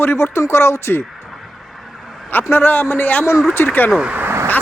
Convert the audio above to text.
পরিবর্তন করা উচিত। আপনারা মানে এমন রুচির কেন?